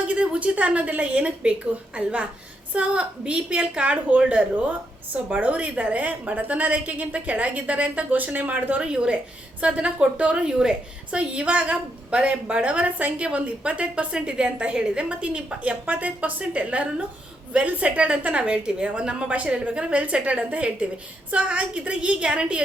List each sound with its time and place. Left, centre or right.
0.0 s a woman's voice: right
8.8 s a woman's voice: centre